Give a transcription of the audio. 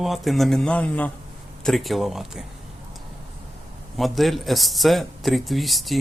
Номінальна 3 кВт. Модель SC 3200.